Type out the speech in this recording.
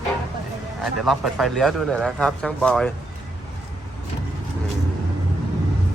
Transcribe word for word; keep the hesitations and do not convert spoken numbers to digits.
อ่ะเดี๋ยวลองเปิดไฟเลี้ยวดูหน่อยนะครับ ช่างบอย อืม